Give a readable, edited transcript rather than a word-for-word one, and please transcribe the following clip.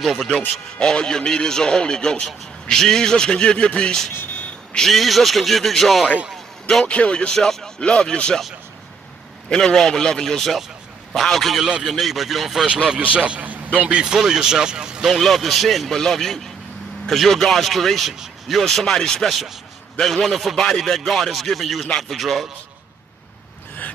Overdose. All you need is a Holy Ghost. Jesus can give you peace. Jesus can give you joy. Don't kill yourself. Love yourself. Ain't nothing wrong with loving yourself. But how can you love your neighbor if you don't first love yourself? Don't be full of yourself. Don't love the sin, but love you. Because you're God's creation. You're somebody special. That wonderful body that God has given you is not for drugs.